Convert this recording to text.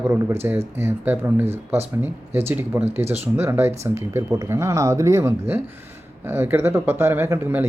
ஒன்று படித்த, பேப்பர் ஒன்று பாஸ் பண்ணி எஸ்ஜிடிக்கு போன டீச்சர்ஸ் வந்து 2000 சம்திங் பேர் போட்டிருக்காங்க. ஆனால் அதுலேயே வந்து கிட்டத்தட்ட 10,000 வேக்கண்ட்டுக்கு மேலே.